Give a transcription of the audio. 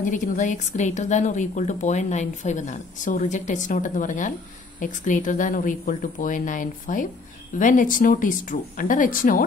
പറഞ്ഞിരിക്കുന്നത് x greater than or equal to 0.95 എന്നാണ്. So reject H not എന്ന് പറഞ്ഞാൽ x greater than or equal to 0.95 when H naught is true. Under H naught.